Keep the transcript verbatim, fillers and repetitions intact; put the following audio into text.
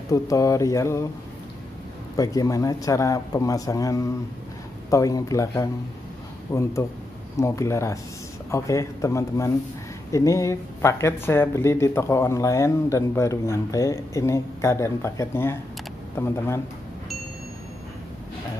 Tutorial bagaimana cara pemasangan towing belakang untuk mobil Rush. Oke teman-teman, ini paket saya beli di toko online dan baru nyampe. Ini keadaan paketnya teman-teman.